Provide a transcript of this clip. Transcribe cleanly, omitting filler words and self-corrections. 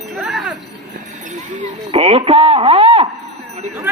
కేకా!